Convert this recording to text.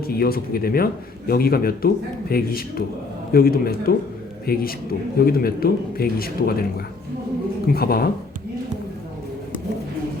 이어서 보게 되면 여기가 몇 도? 120도. 여기도 몇 도? 120도. 여기도 몇 도? 120도가 되는 거야. 그럼 봐봐.